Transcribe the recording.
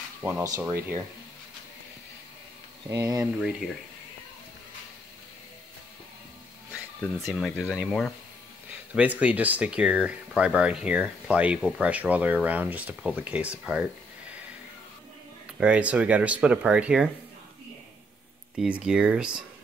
One also right here. And right here. Doesn't seem like there's any more. So basically you just stick your prybar in here, apply equal pressure all the way around just to pull the case apart. Alright, so we got her split apart here. These gears.